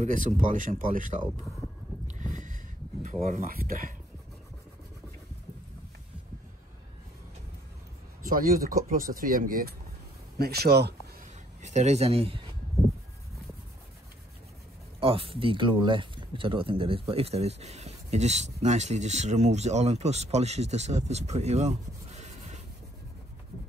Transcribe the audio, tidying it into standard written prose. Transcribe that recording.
We get some polish and polish that up before and after. So I'll use the Cut Plus, the 3M gear. Make sure if there is any off the glue left, which I don't think there is, but if there is, it just nicely just removes it all and plus polishes the surface pretty well.